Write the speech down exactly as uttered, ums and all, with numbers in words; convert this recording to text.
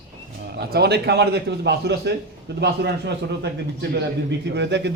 আচ্ছা, অনেক খামারে দেখতে পাচ্ছি বাছুর আছে, কিন্তু বাছুর অনেক সময় ছোট থাকতে বিক্রি করে বিক্রি করে দেয়, কিন্তু।